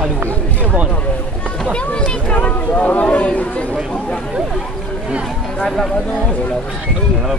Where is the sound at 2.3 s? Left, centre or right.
Left.